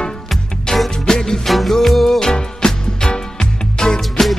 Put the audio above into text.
Get ready for love. Get ready.